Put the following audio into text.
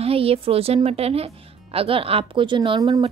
है। ये फ्रोज़न मटर है। अगर आपको जो नॉर्मल